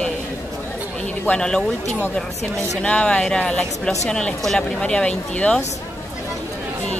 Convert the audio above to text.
Y bueno, lo último que recién mencionaba era la explosión en la escuela primaria 22. Y